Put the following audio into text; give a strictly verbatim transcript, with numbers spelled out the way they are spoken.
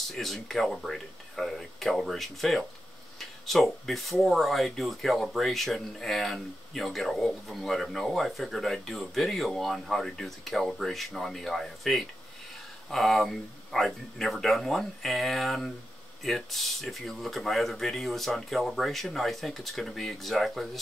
Isn't calibrated. Uh, calibration failed. So before I do a calibration and you know get a hold of them, let them know, I figured I'd do a video on how to do the calibration on the I F eight. Um, I've never done one, and it's if you look at my other videos on calibration, I think it's gonna be exactly the